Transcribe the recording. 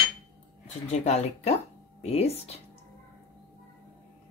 Ginger garlic का paste.